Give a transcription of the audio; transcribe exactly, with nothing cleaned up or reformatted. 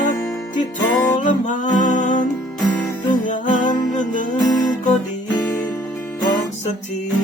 กที่ทรมาน ด้วยงานเรื่องเงินก็ดี พักสักที